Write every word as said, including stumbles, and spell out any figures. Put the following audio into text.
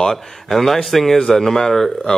And the nice thing is that no matter uh,